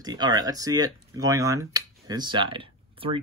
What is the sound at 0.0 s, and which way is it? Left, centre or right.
Speech, centre.